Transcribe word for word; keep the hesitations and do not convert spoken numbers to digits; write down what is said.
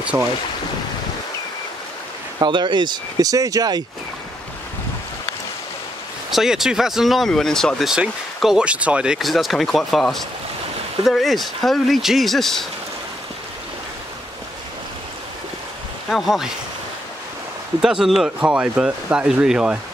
Tide. Oh, there it is. It's here, Jay. So yeah, two thousand nine we went inside this thing. Got to watch the tide here because it does come in quite fast. But there it is. Holy Jesus. How high? It doesn't look high, but that is really high.